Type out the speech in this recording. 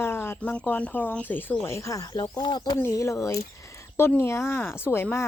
าดมังกรทองสวยๆค่ะ แล้วก็ต้นนี้เลย ต้นเนี้ยสวยมาก